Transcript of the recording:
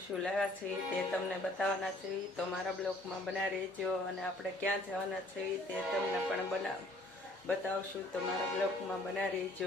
શું લાવ્યા છે તે તમને બતાવવાના છે, તો મારા બ્લોગમાં બના રહેજો. અને આપણે ક્યાં જવાના છે તે તમને પણ બતાવશું, તો મારા બ્લોગમાં બના રહેજો.